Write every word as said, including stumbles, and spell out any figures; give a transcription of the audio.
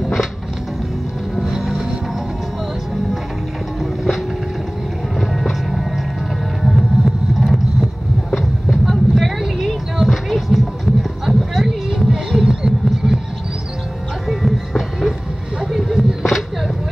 I've barely eaten all week. I've barely eaten anything. I think this is the least. I think this is the least I've.